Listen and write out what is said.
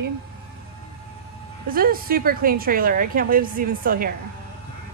This is a super clean trailer. I can't believe this is even still here.